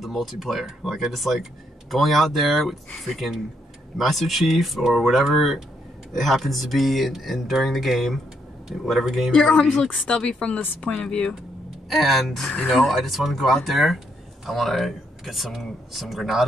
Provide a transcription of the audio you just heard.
The multiplayer. Like, I just like going out there with freaking Master Chief or whatever it happens to be in during the game, whatever game. Your arms look stubby from this point of view. And, you know, I just want to go out there. I want to get some Granada.